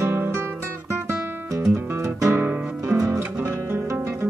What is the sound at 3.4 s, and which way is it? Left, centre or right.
Music, right.